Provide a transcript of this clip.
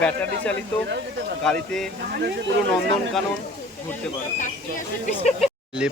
Battery চালিত গাড়িতে পুরো নন্দনকানন ঘুরতে পারবে।